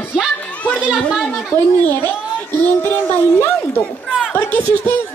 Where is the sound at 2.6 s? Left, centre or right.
Left.